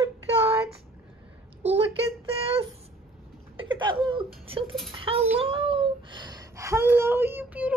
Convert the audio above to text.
Got. Look at this. Look at that little tilted. Hello. Hello, you beautiful.